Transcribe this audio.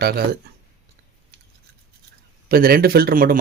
ஆகாது. இப்போ இந்த ரெண்டு ஃபில்டர் மட்டும்.